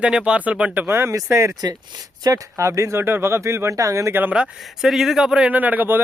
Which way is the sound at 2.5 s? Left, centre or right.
Right.